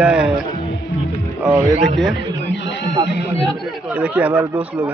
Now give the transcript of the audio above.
आए हैं। और ये देखिए हमारे दोस्त लोग।